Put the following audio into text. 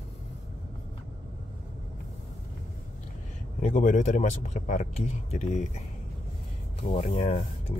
Ini gue by the way tadi masuk pakai parki, jadi keluarnya tinggal.